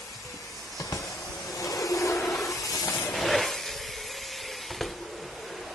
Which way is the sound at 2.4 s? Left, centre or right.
Left.